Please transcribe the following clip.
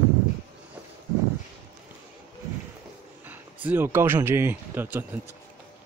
只有高雄捷运的转乘。